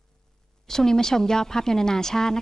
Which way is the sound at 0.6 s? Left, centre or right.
Centre.